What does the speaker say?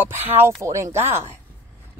Powerful than God.